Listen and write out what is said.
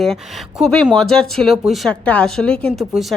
খুবই মজার ছিল পুঁইশাকটা, আসলেই কিন্তু পুঁইশাক।